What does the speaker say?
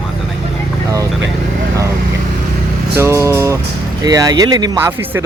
ಮಾತಾಡಂಗಿಲ್ಲ. Okay, so ಎಲ್ಲಿ ನಿಮ್ಮ office?